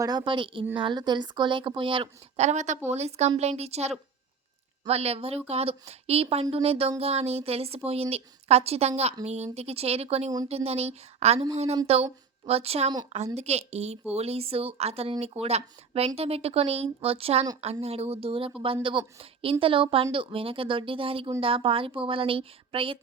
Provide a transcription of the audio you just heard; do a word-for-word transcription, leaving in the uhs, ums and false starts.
గొడవపడి ఇన్నాళ్ళు తెలుసుకోలేకపోయారు. తర్వాత పోలీస్ కంప్లైంట్ ఇచ్చారు. వాళ్ళెవ్వరూ కాదు, ఈ పండునే దొంగ అని తెలిసిపోయింది. ఖచ్చితంగా మీ ఇంటికి చేరుకొని ఉంటుందని అనుమానంతో వచ్చాము. అందుకే ఈ పోలీసు అతనిని కూడా వెంటబెట్టుకొని వచ్చాను అన్నాడు దూరపు బంధువు. ఇంతలో పండు వెనక దొడ్డిదారి గుండా పారిపోవాలని ప్రయత్నం.